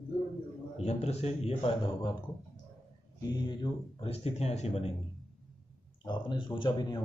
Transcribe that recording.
यंत्र से ये फ़ायदा होगा आपको कि ये जो परिस्थितियाँ ऐसी बनेंगी, आपने सोचा भी नहीं।